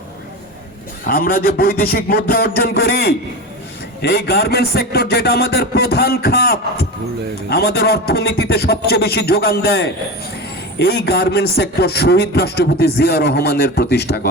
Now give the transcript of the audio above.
আমরা যে বৈদেশিক মুদ্রা অর্জন করি, এই গার্মেন্টস সেক্টর যেটা আমাদের প্রধান খাত, আমাদের অর্থনীতিতে সবচেয়ে বেশি যোগান দেয়, এই গার্মেন্টস সেক্টর শহীদ রাষ্ট্রপতি জিয়া রহমানের প্রতিষ্ঠা করা।